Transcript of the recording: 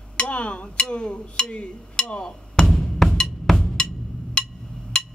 One, two, three, four.